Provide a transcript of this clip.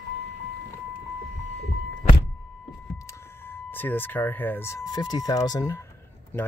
See, this car has 50,900.